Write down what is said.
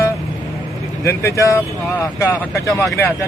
जनतेच्या हक्काच्या मागण्या त्या.